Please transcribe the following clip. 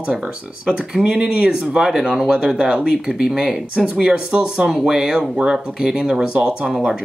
Multiverses. But the community is divided on whether that leap could be made, since we are still some way of replicating the results on a larger